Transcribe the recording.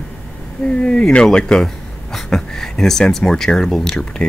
You know, like the, in a sense, more charitable interpretation.